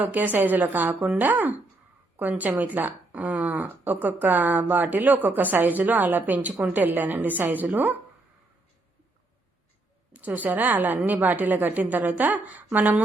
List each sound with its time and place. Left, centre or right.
0.0 s a woman's voice: right
10.1 s speech: right